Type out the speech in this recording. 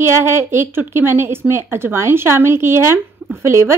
किया है। एक चुटकी मैंने इसमें अजवाइन शामिल की है फ्लेवर।